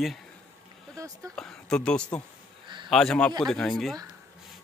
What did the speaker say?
तो दोस्तों आज हम आपको दिखाएंगे।